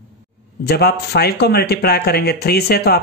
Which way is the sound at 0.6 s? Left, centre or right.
Left.